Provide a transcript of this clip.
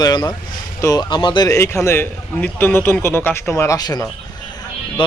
না। তো আমাদের এইখানে নিত্য নতুন কোনো কাস্টমার আসে না।